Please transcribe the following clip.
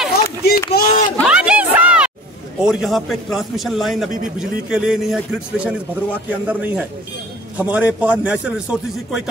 अब की बार। और यहाँ पे ट्रांसमिशन लाइन अभी भी बिजली के लिए नहीं है, ग्रिड स्टेशन इस भद्रवाह के अंदर नहीं है। हमारे पास नेचुरल रिसोर्सेज की कोई।